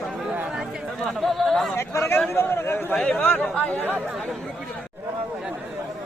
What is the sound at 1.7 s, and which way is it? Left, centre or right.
Chatter, left.